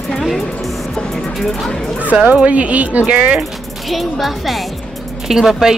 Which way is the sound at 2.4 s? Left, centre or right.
Right.